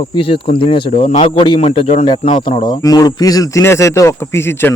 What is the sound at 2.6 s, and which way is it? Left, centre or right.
Speech, centre.